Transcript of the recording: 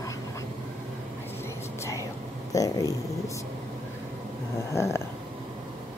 I see his tail. There he is. Uh-huh.